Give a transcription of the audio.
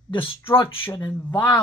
destruction and violence.